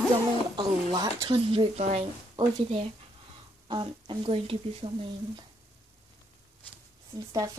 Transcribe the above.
Filming a lot when we're going over there. I'm going to be filming some stuff.